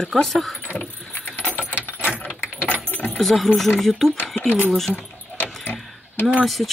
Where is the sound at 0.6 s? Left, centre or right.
Left.